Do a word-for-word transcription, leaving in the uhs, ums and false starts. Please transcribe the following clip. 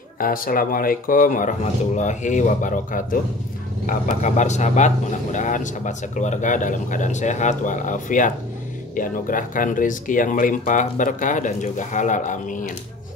Assalamualaikum warahmatullahi wabarakatuh. Apa kabar sahabat? Mudah-mudahan sahabat sekeluarga dalam keadaan sehat walafiat, dianugerahkan rizki yang melimpah, berkah dan juga halal, amin.